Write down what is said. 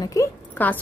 మనకి కాసు.